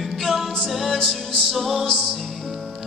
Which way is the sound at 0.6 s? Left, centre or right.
Centre.